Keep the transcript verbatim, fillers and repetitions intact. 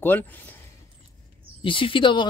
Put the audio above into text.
Il suffit d'avoir.